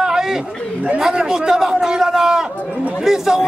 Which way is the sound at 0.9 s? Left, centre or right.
Centre.